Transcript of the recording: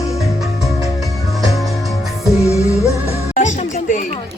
Сила. Наших дітей.